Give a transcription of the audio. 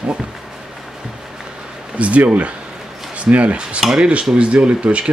Вот. Сделали. Сняли. Посмотрели, что вы сделали точки.